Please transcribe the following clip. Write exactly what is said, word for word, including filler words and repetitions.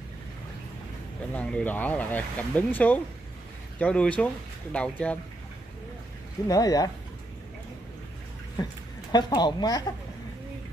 Cái lăn đuôi đỏ bạn ơi, cầm đứng xuống, cho đuôi xuống, cái đầu trên. Chút nữa vậy? Hết hồn má.